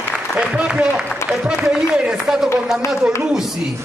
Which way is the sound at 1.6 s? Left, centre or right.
Centre.